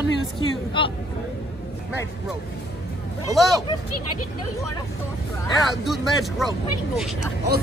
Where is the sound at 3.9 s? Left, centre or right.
Left.